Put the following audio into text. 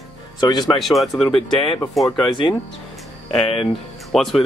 So we just make sure that's a little bit damp before it goes in. And once we